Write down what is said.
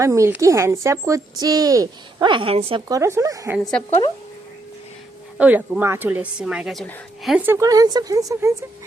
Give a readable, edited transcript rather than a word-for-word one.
Milky হ্যান্ডসাপ করছে। ও হ্যান্ডসাপ করো শোনা, হ্যান্ডসাপ করো। ওই দেখো মা চলে এসছে, মায়ের কাছে চলে। হ্যান্ডসাপ করো, হ্যান্ডসাপ হ্যান্ডসাপ হ্যান্ডসাপ।